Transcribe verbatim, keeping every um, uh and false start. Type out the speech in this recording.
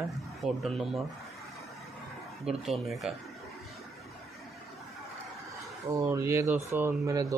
Powder नुमा गुड़तोने का। और ये दोस्तों मैंने दो।